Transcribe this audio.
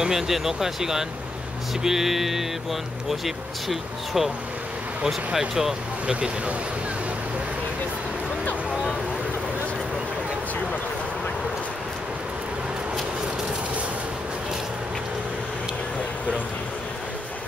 지금 현재 녹화 시간 11분 57초, 58초 이렇게 지나고 있습니다. 네, 그럼.